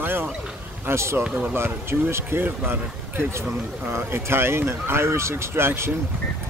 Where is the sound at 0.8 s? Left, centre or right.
Right.